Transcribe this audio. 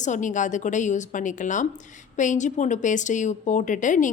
So நீங்கள் அது கூட யூஸ் பண்ணிக்கலாம். இப்போ இஞ்சி பூண்டு பேஸ்ட்டு போட்டுட்டு.